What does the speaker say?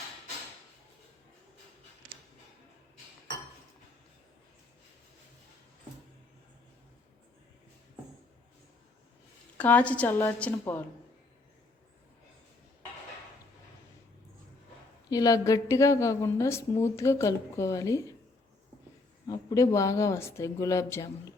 కాచి చల్లార్చిన పాలు. ఇలా గట్టిగా కాకుండా స్మూత్గా కలుపుకోవాలి, అప్పుడే బాగా వస్తాయి గులాబ్ జాములు.